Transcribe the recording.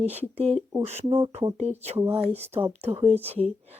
নিশীথের উষ্ণ ঠোঁটের ছোঁয়ায় স্তব্ধ হয়েছে।